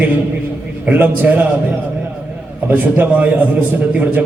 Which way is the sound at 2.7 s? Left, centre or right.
Right.